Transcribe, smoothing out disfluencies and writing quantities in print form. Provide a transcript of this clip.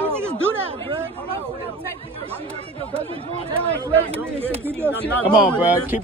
Niggas do that, bro. Come on, bro. Keep.